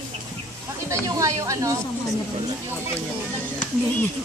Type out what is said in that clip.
Makita nyo nga yung ano, yung